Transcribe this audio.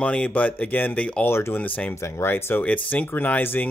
Money, but again, they all are doing the same thing, right? So it's synchronizing.